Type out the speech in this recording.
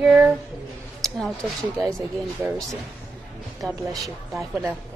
Here, and I'll talk to you guys again very soon. God bless you. Bye for now.